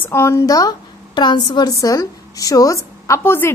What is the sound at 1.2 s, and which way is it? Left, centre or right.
Speech, left.